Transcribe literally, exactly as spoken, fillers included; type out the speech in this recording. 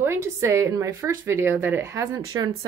I'm going to say in my first video that it hasn't shown